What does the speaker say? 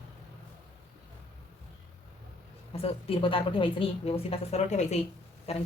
असं तिरपं तारपं ठेवायचं नाही, व्यवस्थित असं सरळ ठेवायचं आहे, कारण.